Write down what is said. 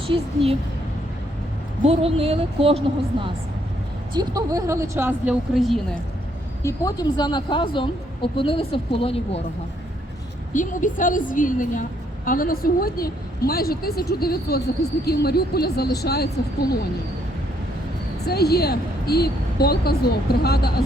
6 днів боронили кожного з нас. Ті, хто виграли час для України, і потім за наказом опинилися в полоні ворога. Їм обіцяли звільнення, але на сьогодні майже 1900 захисників Маріуполя залишаються в полоні. Це є і полк Азов, бригада.